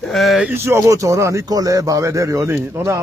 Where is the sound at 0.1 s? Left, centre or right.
Centre.